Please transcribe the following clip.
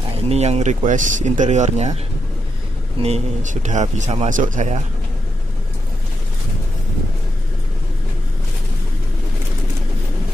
Nah, ini yang request interiornya. Ini sudah bisa masuk saya.